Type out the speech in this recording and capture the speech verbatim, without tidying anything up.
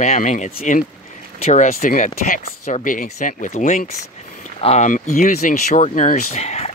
Spamming. It's interesting that texts are being sent with links, um, using shorteners.